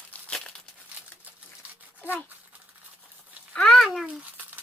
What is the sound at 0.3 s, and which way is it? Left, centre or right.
Crumpling, centre.